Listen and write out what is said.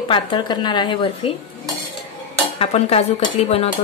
पातळ करणार आहे बर्फी. आपण काजू कतली बनवतो.